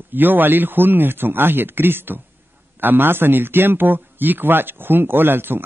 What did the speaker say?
Yo walil jun ngehtzon ahyet Cristo. Amasan el tiempo yikwach jun kolal tzon.